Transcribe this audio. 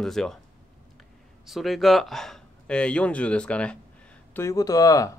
ですよ。それが、40ですかね。ということは、